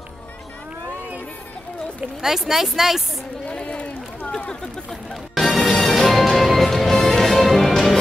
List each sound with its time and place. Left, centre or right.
2.2 s speech: centre
3.4 s run: left
5.3 s music: centre